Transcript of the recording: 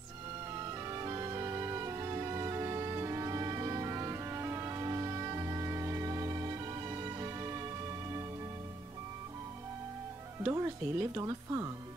Dorothy lived on a farm.